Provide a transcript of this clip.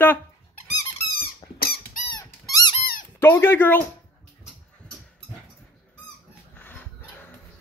Go get girl.